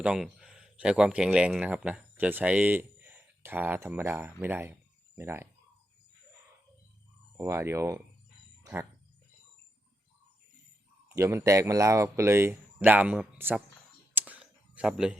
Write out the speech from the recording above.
ต้องใช้ความแข็งแรงนะครับนะ จะใช้ ขาธรรมดาไม่ได้ครับไม่ได้ เพราะว่าเดี๋ยว หัก เดี๋ยวมันแตกมันร้าวครับก็เลยดามครับซับ ซับเลย